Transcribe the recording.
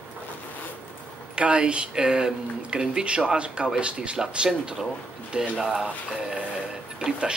Kaj Grenviĉo ankaŭ estis la centro de la brita.